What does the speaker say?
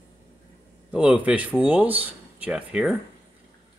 Hello, fish fools. Jeff here.